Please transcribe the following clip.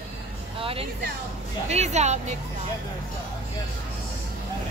Oh, I didn't. He's out. He's out. Nick's not.